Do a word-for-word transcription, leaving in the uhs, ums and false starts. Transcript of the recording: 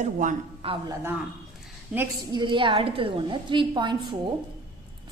One, அவ்வளோதான். Next இதுலேயே அடுத்தது ஒன்று three point four.